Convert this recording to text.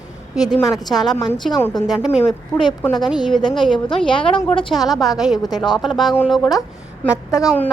ఇది మనకి చాలా మంచిగా ఉంటుంది. అంటే మేము ఎప్పుడు వేపుకున్నా కానీ ఈ విధంగా వేపుతాం. ఏగడం కూడా చాలా బాగా ఎగుతాయి. లోపల భాగంలో కూడా మెత్తగా ఉన్న.